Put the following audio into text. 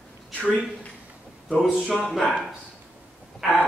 Treat those shot maps